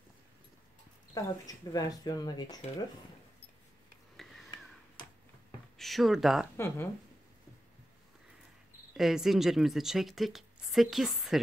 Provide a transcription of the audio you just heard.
Daha küçük bir versiyonuna geçiyoruz. Şurada zincirimizi çektik. 8 sıra.